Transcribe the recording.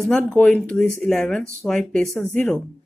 Does not go into this 11, so I place a 0.